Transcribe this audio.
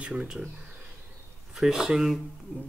Meter. Facing.